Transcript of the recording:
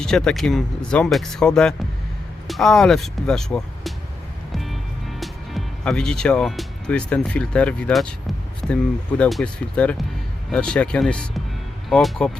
Widzicie, takim ząbek schodę, ale weszło. A widzicie, o, tu jest ten filtr, widać, w tym pudełku jest filtr. Zobaczcie, jaki on jest okop.